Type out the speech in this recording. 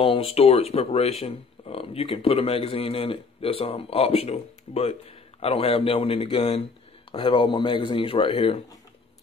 On storage preparation, you can put a magazine in it. That's optional, but I don't have that one in the gun. I have all my magazines right here.